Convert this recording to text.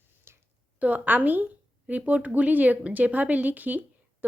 তো আমি রিপোর্টগুলি যেভাবে লিখি, তো।